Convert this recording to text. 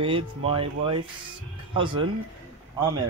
With my wife's cousin, Amir.